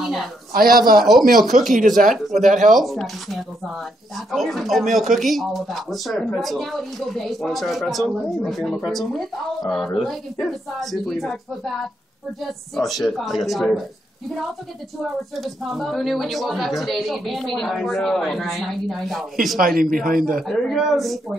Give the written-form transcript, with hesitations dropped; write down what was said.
I have an oatmeal cookie. Would that help? Oatmeal cookie? Let's try a pretzel. Want to try a pretzel? Okay, a pretzel? Really? Yeah. See if we eat it. For just Oh shit, I got scared. You can also get the 2-hour service combo. Who knew when you woke up today that you'd be feeding a porcupine, Ryan? $99. He's hiding behind the... There he goes.